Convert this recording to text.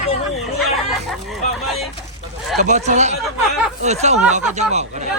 บ่ฮู้เรื่อง บอกไหม ก็บ่ซะ เออ เศร้าหัวก็จังเว้าก็ได้